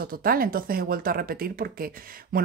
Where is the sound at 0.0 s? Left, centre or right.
Right.